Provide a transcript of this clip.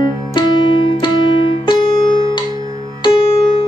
(no speech)